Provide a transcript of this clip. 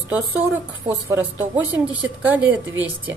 140, фосфора 180, калия 200.